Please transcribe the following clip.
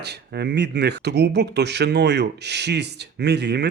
Мідних трубок товщиною 6 мм.